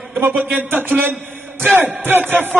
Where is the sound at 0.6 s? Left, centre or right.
Right.